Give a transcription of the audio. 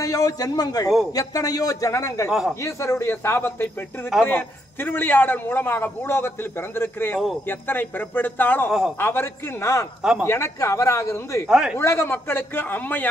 எத்தனையோ ஜென்மங்கள், எத்தனையோ ஜனனங்கள் ஈஸ்வருடைய சாபத்தை பெற்றிருக்கிறேன். திருவிளையாடல் மூலமாக பூலோகத்தில் பிறந்திருக்கிறேன். எத்தனை பிறப்பெடுத்தாலும் அவருக்கு நான், எனக்கு அவராக இருந்து உலக மக்களுக்கு அம்மையாக.